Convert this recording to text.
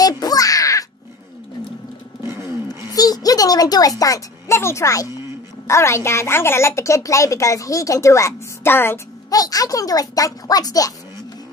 See, you didn't even do a stunt. Let me try. Alright, guys, I'm gonna let the kid play because he can do a stunt. Hey, I can do a stunt. Watch this.